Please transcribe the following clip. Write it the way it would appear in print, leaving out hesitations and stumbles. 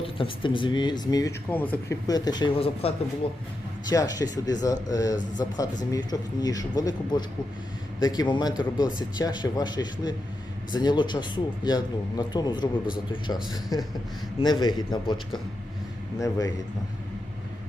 Там з тим змійовичком закріпити, ще його запхати було тяжче сюди запхати змійовичок, ніж в велику бочку. Деякі моменти робилися тяжче, важче йшли. Зайняло часу, я, ну, на тону зробив би за той час. Невигідна бочка. Невигідна.